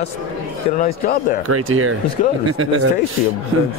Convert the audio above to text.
Did a nice job there. Great to hear. It's good. It's tasty.